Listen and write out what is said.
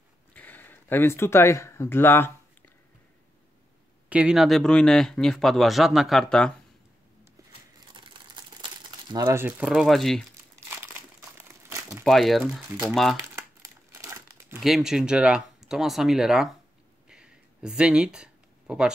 Tak więc tutaj dla Kevina De Bruyne nie wpadła żadna karta. Na razie prowadzi Bayern, bo ma Game Changera Thomasa Müllera. Zenit. Popatrzcie.